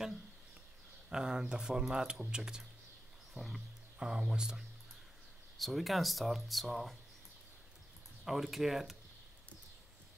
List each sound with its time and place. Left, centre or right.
1.1 s speech: centre
3.3 s speech: centre
4.0 s speech: centre
5.6 s speech: centre
8.3 s speech: centre